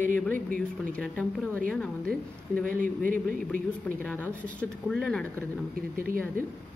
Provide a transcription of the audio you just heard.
வேரியபிளை இப்படி யூஸ் பண்ணிக்கிறேன். டெம்பரவரியாக நான் வந்து இந்த வேரியபிளை இப்படி யூஸ் பண்ணிக்கிறேன். அதாவது சிஸ்டத்துக்குள்ளே நடக்கிறது நமக்கு இது தெரியாது.